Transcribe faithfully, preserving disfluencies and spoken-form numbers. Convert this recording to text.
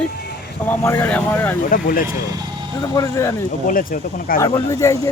সব আমার গাড়ি, আমার গাড়ি। ওটা বলেছে ও। সে তো বলেছে জানি। ও বলেছে, ও তো কোনো কাজ হবে না। আর বলবি যে এই যে।